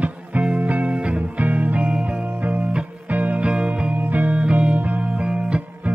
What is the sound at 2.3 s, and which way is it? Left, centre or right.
Music, right.